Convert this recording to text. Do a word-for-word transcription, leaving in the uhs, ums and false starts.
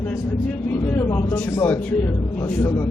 Diyor, biliyorum ablam İçimi açıyor. Biliyorum, biliyorum. Hastalan.